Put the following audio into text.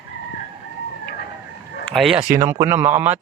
Ay, sinom ko na, mga kamatik.